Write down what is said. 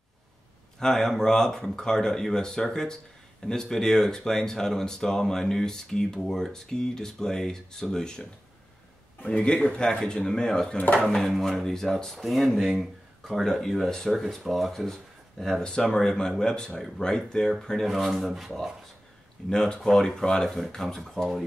Hi, I'm Rob from Car.us Circuits, and this video explains how to install my new ski display solution. When you get your package in the mail, it's going to come in one of these outstanding Car.us Circuits boxes that have a summary of my website right there printed on the box. You know it's a quality product when it comes in quality.